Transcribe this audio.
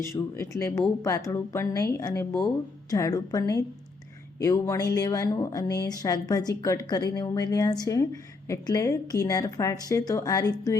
એટલે બહુ પાતળું પણ નહીં અને બહુ જાડું પણ નહીં, એવું વણી લેવાનું. અને શાકભાજી કટ કરીને ઉમેર્યા છે એટલે કિનાર ફાટશે. તો આ રીતનું.